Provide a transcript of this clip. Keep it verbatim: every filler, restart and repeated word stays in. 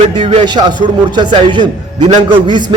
दिव्य अशा आसूड मोर्चाचे आयोजन दिनांक वीस मे.